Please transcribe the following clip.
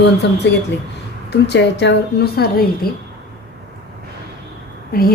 2 चमचे घेतले, तुमच्या याच्यानुसार राहील ते. आणि हे.